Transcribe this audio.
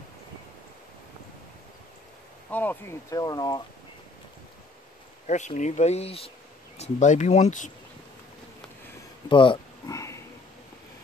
I don't know if you can tell or not. There's some new bees, some baby ones. But